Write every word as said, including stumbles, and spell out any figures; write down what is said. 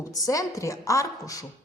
У центрі аркушу.